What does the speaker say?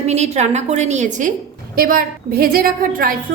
Minute রান্না করে নিয়েছি। এবার ভেজে রাখা ড্রাই।